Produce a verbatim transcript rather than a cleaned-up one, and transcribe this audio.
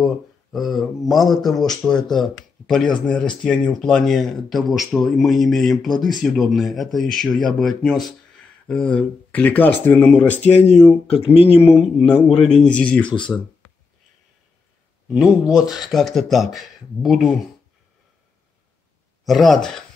Мало того, что это полезное растение в плане того, что мы имеем плоды съедобные, это еще я бы отнес к лекарственному растению как минимум на уровень зизифуса. Ну вот, как-то так. Буду рад.